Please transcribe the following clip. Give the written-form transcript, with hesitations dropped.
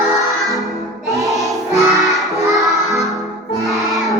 Дитсадок.